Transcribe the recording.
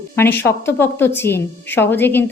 মানে শক্তপোক্ত চেন, সহজে কিন্তু।